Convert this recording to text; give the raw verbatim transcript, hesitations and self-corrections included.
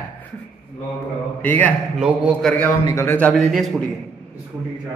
ठीक है, लोग वोक करके अब हम निकल रहे हैं। चाबी ले ली स्कूटी की? स्कूटी।